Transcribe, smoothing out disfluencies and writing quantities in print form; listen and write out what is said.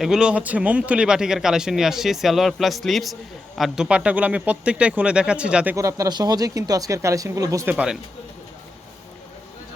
এগুলো হচ্ছে মোমতুলি বাটিকের কালেকশন নিয়ে আসছি, সালোয়ার প্লাস স্লিভস। আর দোপাট্টাগুলো আমি প্রত্যেকটাই খুলে দেখাচ্ছি যাতে করে আপনারা সহজেই কিন্তু আজকের কালেকশনগুলো বুঝতে পারেন।